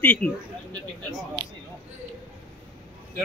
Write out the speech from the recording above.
3।